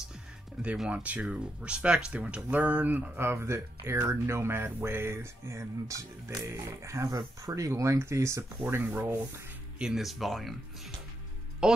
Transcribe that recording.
They want to respect, they want to learn of the air nomad ways, and they have a pretty lengthy supporting role in this volume.